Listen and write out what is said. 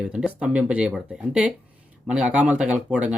అంటే స్తంభింపజేయబడతాయి. అంటే మనకి అకామాలు తగలకపోవడం.